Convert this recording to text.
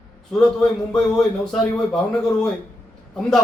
સુરત હોય, મુંબઈ હોય, નવસારી હોય, ભાવનગર હોય, અમદાવાદ.